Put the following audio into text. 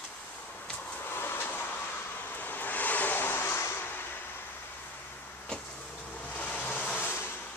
(no speech)